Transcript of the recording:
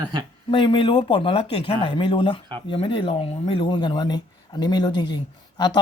ไม่รู้ว่าปลดมาแล้วเก่งแค่ไหนไม่รู้เนาะ ครับ ยังไม่ได้ลองไม่รู้เหมือนกันวันนี้ อันนี้ไม่รู้จริงๆอ่ะต่อ